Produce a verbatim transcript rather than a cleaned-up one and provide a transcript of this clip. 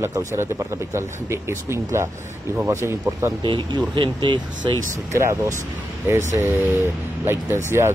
La cabecera departamental de Escuintla. Información importante y urgente, seis grados es eh, la intensidad.